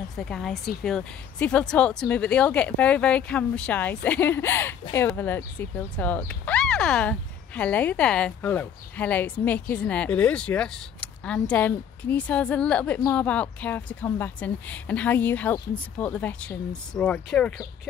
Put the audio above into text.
Of the guys, see if he'll talk to me, but they all get very, very camera shy. So here, have a look, see if he'll talk. Ah, hello there. Hello. Hello, it's Mick, isn't it? It is, yes. And can you tell us a little bit more about Care After Combat and how you help and support the veterans? Right, Care